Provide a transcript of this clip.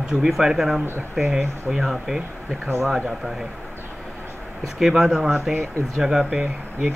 जो भी फाइल का नाम रखते हैं वो यहाँ पे लिखा हुआ आ जाता है। इसके बाद हम आते हैं इस जगह पे, ये।